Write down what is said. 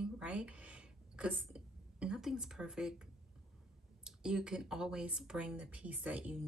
Right? Because nothing's perfect. You can always bring the peace that you